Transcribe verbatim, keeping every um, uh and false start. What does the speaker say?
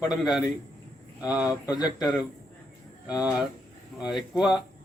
చెప్పడం కానీ, ప్రొజెక్టర్ ఎక్కువ.